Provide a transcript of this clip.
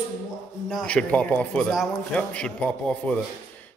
It should pop off with it. Yep, should pop off with it.